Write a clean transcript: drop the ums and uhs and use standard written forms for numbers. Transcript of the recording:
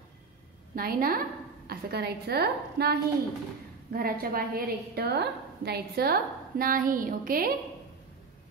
नाही ना? असं करायचं नाही. घराच्या बाहेर एकटं जायचं नाही. ओके.